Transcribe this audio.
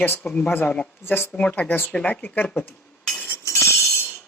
Gas करून भाजावं लागतं. जास्त मोठा गॅस केला की करपती.